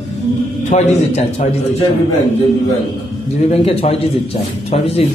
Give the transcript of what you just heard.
6 digit চাই, 6 digit. JB bank, JB bank. GB ব্যাংকে 6 digit চাই, 6 ডিজিট।